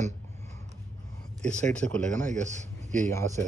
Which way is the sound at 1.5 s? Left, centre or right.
Centre.